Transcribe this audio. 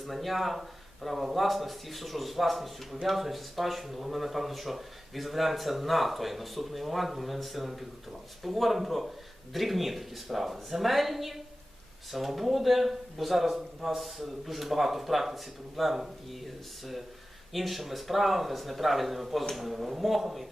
Знання, права власності, і все, що з власністю пов'язано, зі спадщиною, але ми, напевно, що відведемо це на той наступний момент, бо ми не встигнемо підготуватися. Поговоримо про дрібні такі справи. Земельні, самобуди, бо зараз у нас дуже багато в практиці проблем і з іншими справами, з неправильними позовними вимогами.